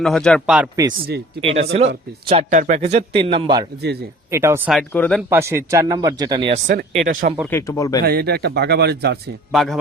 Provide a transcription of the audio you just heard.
হাজার per piece. জি, এটা ছিল চারটার প্যাকেজের 3 নাম্বার। জি জি। এটাও সাইড করে দেন। পাশে 4 নাম্বার যেটা নিয়ে আসছেন, এটা সম্পর্কে একটু বলবেন। হ্যাঁ, এটা একটা বাঘাবাড়ির জার্সি। বাঘা।